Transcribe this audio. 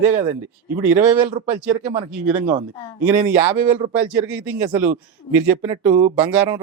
ఇదే కదండి. ఇప్పుడు 20,000 రూపాయల చీరకే మనకి ఈ విధంగా ఉంది. ఇంక నేను 50,000 రూపాయల చీరకి అయితే ఇంక అసలు మీరు చెప్పినట్టు బంగారం.